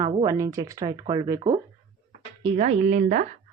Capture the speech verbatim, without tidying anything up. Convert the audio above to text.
ನಾವು one inch extra ಇಟ್ಕೊಳ್ಬೇಕು. ಈಗ ಇಲ್ಲಿಂದ.